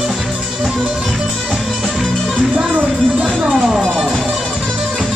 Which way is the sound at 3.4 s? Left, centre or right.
Centre.